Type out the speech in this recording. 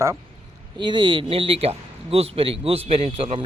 இது நெல்லிக்காய், கூஸ்பெரின்னு சொல்கிறோம்.